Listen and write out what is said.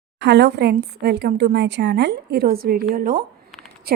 Hello friends, welcome to my channel. ఈరోజు వీడియోలో